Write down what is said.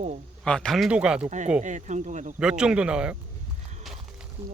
아, 당도가 높고 네, 당도가 높고. 몇 정도 나와요?